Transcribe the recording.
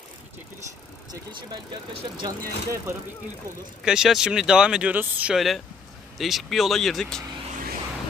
Çekilişi belki arkadaşlar canlı yayında yaparım. Bir ilk olur. Arkadaşlar şimdi devam ediyoruz. Şöyle değişik bir yola girdik.